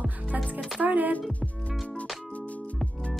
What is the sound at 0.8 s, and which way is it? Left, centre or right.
Speech, right.